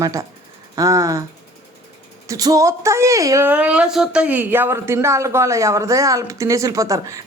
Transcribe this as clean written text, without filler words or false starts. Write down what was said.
అనమాట. చూస్తాయి, ఇలా చూస్తాయి. ఎవరు తిండి వాళ్ళ గోల, ఎవరిదే వాళ్ళు తినేసి వెళ్ళిపోతారు.